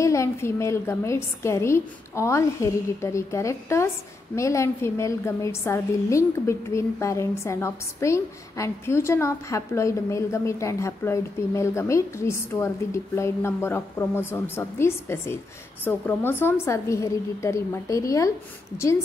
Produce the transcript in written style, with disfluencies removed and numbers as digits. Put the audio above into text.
Male and female gametes carry all hereditary characters. Male and female gametes are the link between parents and offspring, and fusion of haploid male gamete and haploid female gamete restore the diploid number of chromosomes of the species. So chromosomes are the hereditary material. Genes.